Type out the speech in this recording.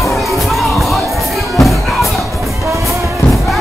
See God in one another.